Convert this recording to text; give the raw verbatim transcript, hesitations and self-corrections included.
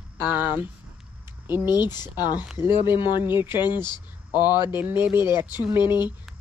Um, it needs a little bit more nutrients, or they maybe there are too many.